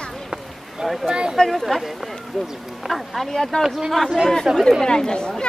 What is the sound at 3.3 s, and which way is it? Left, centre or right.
Speech, centre.